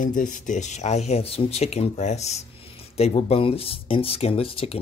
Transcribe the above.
In this dish, I have some chicken breasts. They were boneless and skinless chicken.